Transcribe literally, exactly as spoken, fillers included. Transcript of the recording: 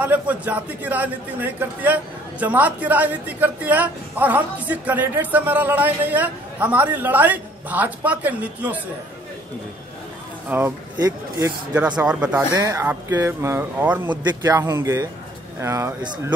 वाले को जाति की राजनीति नहीं करती है, जमात की राजनीति करती है। और हम किसी कैंडिडेट से मेरा लड़ाई नहीं है, हमारी लड़ाई भाजपा के नीतियों से है। जी, एक एक जरा सा और बता दें, आपके और मुद्दे क्या होंगे इस।